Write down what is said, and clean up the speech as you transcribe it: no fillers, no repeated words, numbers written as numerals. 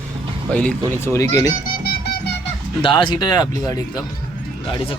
पहिली कोणी चोरी केली. 10 सीटर आहे आपली गाडी एकदम. गाडीचं.